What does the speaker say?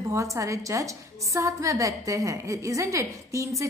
बहुत सारे जज साथ में बैठते हैं, इजंट it? 3 से